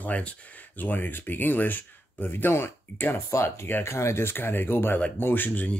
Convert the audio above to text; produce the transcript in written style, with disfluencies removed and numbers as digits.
Clients as long as you can speak English. But if you don't, you're kind of fucked. You got to kind of just kind of go by like motions, and